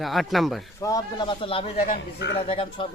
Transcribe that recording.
8 number. সবগুলা বাচ্চা লাভে দেখান, বিসিগুলা দেখান সব।